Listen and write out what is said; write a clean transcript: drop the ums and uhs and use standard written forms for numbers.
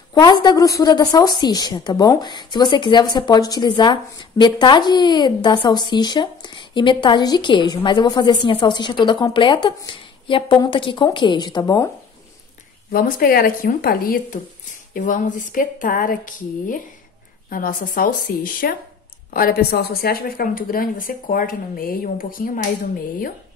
Quase da grossura da salsicha, tá bom? Se você quiser, você pode utilizar metade da salsicha e metade de queijo. Mas eu vou fazer assim a salsicha toda completa e a ponta aqui com queijo, tá bom? Vamos pegar aqui um palito e vamos espetar aqui na nossa salsicha. Olha, pessoal, se você acha que vai ficar muito grande, você corta no meio, um pouquinho mais no meio.